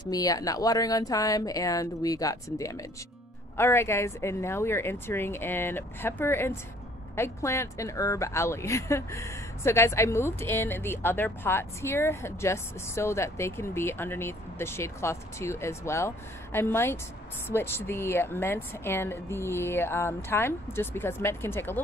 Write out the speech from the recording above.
Me not watering on time, and we got some damage. All right, guys, and now we are entering in pepper and eggplant and herb alley. So guys, I moved in the other pots here just so that they can be underneath the shade cloth too as well. I might switch the mint and the thyme just because mint can take a little